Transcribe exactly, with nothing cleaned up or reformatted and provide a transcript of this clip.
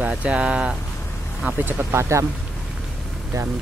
Aja api cepat padam dan.